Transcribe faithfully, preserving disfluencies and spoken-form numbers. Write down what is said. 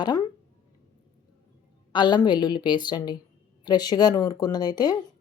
కారం, అల్లం వెల్లుల్లి పేస్ట్ అండి. ఫ్రెష్గా నూరుకున్నదైతే.